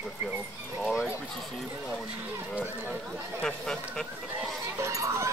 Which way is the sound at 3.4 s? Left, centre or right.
Centre.